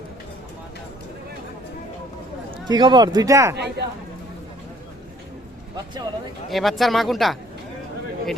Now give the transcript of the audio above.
কি খবর দুইটা? এ বাচ্চার মা কোনটা? এটা।